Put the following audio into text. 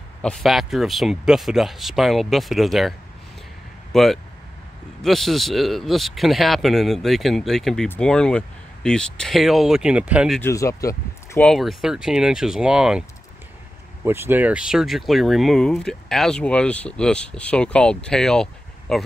A factor of some bifida, spinal bifida there. But this can happen, and they can be born with these tail-looking appendages up to 12 or 13 inches long, which they are surgically removed, as was this so-called tail of